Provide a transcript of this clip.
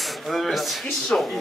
お願いします。衣装も。